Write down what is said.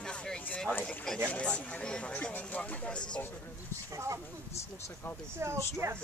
Not very good. Looks like all they do.